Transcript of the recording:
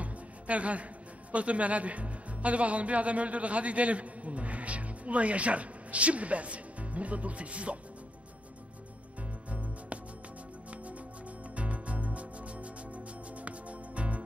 Erkan, bıktım ben hadi. Hadi bakalım bir adam öldürdük, hadi gidelim. Ulan Yaşar, ulan Yaşar. Şimdi ben seni. Burada dur, sessiz ol.